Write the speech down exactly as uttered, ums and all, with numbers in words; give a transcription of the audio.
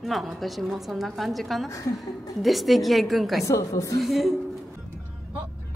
まあ私もそんな感じかな。で、ステーキ屋行くんかい。そうそうそう。あ。